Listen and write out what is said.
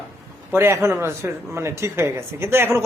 পরে এখন আমরা মানে ঠিক হয়ে গেছে, কিন্তু এখনো।